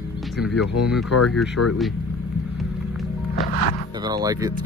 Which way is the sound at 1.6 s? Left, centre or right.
Left.